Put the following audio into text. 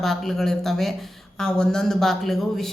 ಬಾಗಿಲುಗಳಿರ್ತವೆ. ಆ ಒಂದೊಂದು ಬಾಗಿಲಿಗೂ.